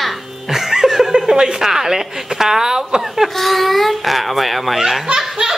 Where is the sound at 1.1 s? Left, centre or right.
Right.